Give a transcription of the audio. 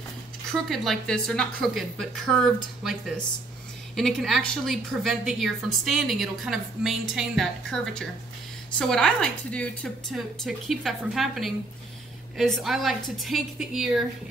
Crooked like this, or not crooked, but curved like this. And it can actually prevent the ear from standing. It'll kind of maintain that curvature. So what I like to do to keep that from happening is I like to take the ear.